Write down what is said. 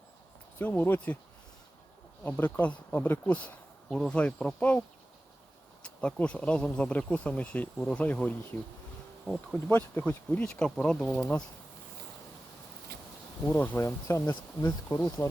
В цьому році абрикос урожай пропав. Також разом з абрикосами ще й урожай горіхів. От, хоч бачите, хоч порічка порадувала нас урожаєм. Ця низькоросла.